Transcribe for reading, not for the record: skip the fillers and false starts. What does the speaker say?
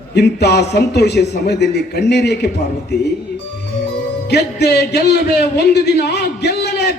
ಇಂಥ ಸಂತೋಷ ಸಮಯದಲ್ಲಿ ಕಣ್ಣೀರೇಕೆ ಪಾರ್ವತಿ? ಗೆದ್ದೆ ಗೆಲ್ಲುವೆ ಒಂದು ದಿನ, ಗೆಲ್ಲಲೇ.